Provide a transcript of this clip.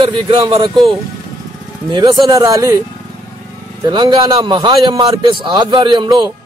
విగ్రహం వరకు నిరసన ర్యాలీ తెలంగాణ మహా ఎంఆర్పిఎస్ ఆధ్వర్యంలో.